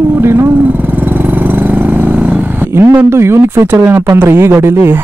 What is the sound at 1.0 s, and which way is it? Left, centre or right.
Vehicle, right.